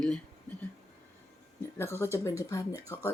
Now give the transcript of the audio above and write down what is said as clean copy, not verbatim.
เลยนะคะ เนี่ยแล้วเขาก็จะเป็นสภาพเนี่ยเขาก็